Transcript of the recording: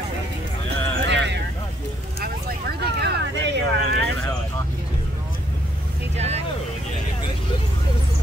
Yeah, there they are. I was like, where'd they go? There you are. Hey, Jack.